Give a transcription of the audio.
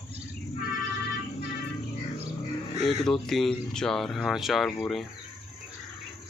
1 2 3 4, हाँ 4 पूरे।